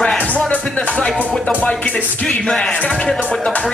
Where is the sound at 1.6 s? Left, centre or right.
Left.